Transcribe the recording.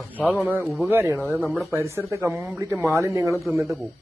സാധനമാണ് ഉപകാരിയാണ്. അതായത് നമ്മുടെ പരിസരത്തെ കംപ്ലീറ്റ് മാലിന്യങ്ങളും തിന്നിട്ട് പോകും.